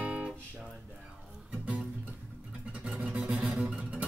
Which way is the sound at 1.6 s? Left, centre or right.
Right.